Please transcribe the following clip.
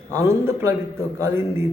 আনন্দপ্লাবিত Kalindi.